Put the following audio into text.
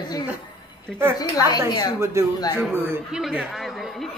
I think she would do. She would. He got eyes.